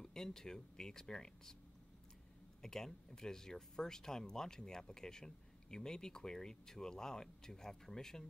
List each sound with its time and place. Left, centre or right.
0.0 s speech: centre
2.6 s speech: centre